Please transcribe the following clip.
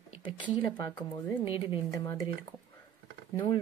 இப்போ கீழே பார்க்கும்போது நீடில் இந்த மாதிரி இருக்கும். நூல்.